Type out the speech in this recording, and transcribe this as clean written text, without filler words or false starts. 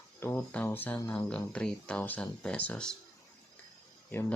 2,000 hanggang 3,000 pesos. Yun.